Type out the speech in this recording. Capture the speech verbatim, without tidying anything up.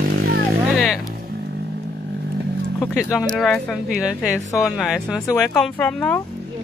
Isn't it? Cook it down in the rice and peas and it tastes so nice. And I see where it come from now?